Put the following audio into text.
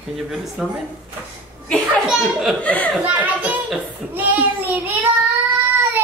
Can you build a snowman? Okay.